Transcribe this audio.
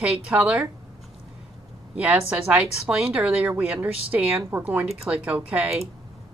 Color. Yes, as I explained earlier, we understand. We're going to click OK.